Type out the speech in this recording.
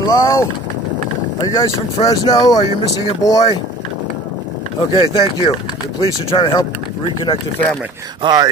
Hello? Are you guys from Fresno? Are you missing a boy? Okay, thank you. The police are trying to help reconnect the family.